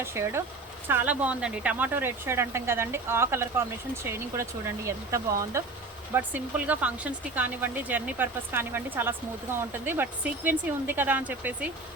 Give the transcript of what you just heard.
Shade చాలా బాగుందండి. Tomato red shade అంటాం కదండి, ఆ colour combination. Shining కూడా చూడండి ఎంత బాగుందో. బట్ సింపుల్గా ఫంక్షన్స్కి కానివ్వండి, జర్నీ పర్పస్ కానివ్వండి, చాలా స్మూత్గా ఉంటుంది. బట్ సీక్వెన్సీ ఉంది కదా అని చెప్పేసి.